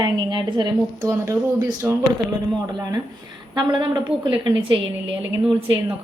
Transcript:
ഹാങ്ങിങ് ആയിട്ട് ചെറിയ മുത്ത് വന്നിട്ട് റൂബി സ്റ്റോൺ കൊടുത്തിട്ടുള്ള ഒരു മോഡലാണ്. നമ്മൾ നമ്മുടെ പൂക്കുലക്കണ്ണി ചെയിനില്ലേ, അല്ലെങ്കിൽ നൂൽ ചെയിൻ എന്നൊക്കെ.